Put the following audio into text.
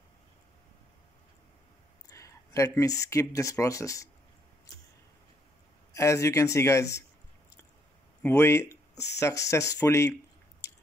Let me skip this process. As you can see guys, we successfully